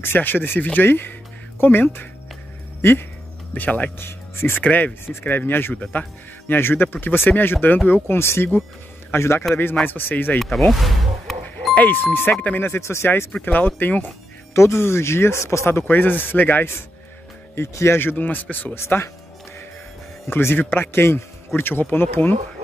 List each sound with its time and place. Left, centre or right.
0.0 s speech: left
3.5 s speech: left
4.0 s speech: left
4.6 s speech: left
9.8 s speech: left
10.7 s music: centre
11.7 s speech: left
13.5 s speech: left
14.5 s speech: left
15.9 s speech: left
17.6 s speech: left
18.0 s speech: left
18.8 s speech: left
20.2 s speech: left